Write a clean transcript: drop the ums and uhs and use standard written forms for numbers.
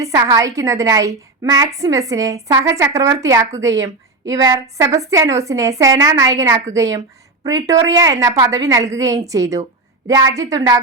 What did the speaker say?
സഹായിക്കുന്നതിനായി മാക്സിമസിനെ സഹചക്രവർത്തിയാക്കുകയും ഇവർ സെബസ്ത്യാനോസിനെ സേനാനായകനാക്കുകയും പ്രീട്ടോറിയ എന്ന പദവി നൽകുകയും ചെയ്തു. രാജ്യത്തുണ്ടാകുന്ന.